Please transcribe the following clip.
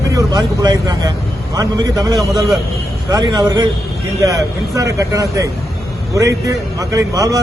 ஒரு பாதிப்புக்குள்ளாயிருக்காங்க. மாண்புமிகு தமிழக முதல்வர் ஸ்டாலின் அவர்கள் இந்த மின்சார கட்டணத்தை குறைத்து மக்களின் வாழ்வாதார.